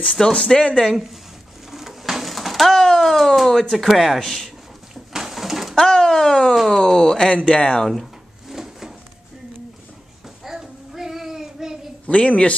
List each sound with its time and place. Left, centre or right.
0.2 s speech: centre
1.7 s pigeon: centre
2.8 s speech: centre
5.1 s bird: centre
5.8 s a sound: centre
6.7 s speech: centre
7.9 s drawer open or close: centre
10.4 s child singing: centre
12.1 s speech: left